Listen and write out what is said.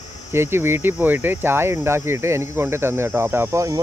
ചേച്ചി വീട്ടിൽ പോയിട്ട് ചായ ഉണ്ടാക്കിയിട്ട് എനിക്ക് കൊണ്ട് തന്നു കേട്ടോ. അപ്പോൾ ഇങ്ങോട്ട്.